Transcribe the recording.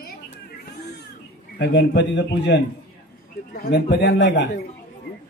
तर गणपतीचं पूजन. गणपती आणलाय का?